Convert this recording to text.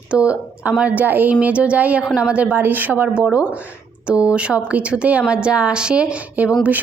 তো আমার যা এই মেজো যাই এখন আমাদের বাড়ির সবার বড়, তো সব কিছুতেই আমার যা আসে এবং ভীষণ।